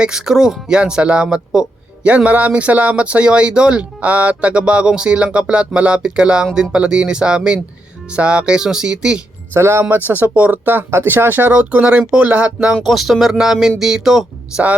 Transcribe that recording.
Crew. Yan, salamat po. Yan, maraming salamat sa iyo, idol. At taga Bagong Silang ka pala at malapit ka lang din pala din sa amin sa Quezon City. Salamat sa suporta. At isa-shoutout ko na rin po lahat ng customer namin dito sa